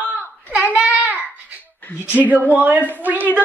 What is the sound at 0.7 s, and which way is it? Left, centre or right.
Child singing, right.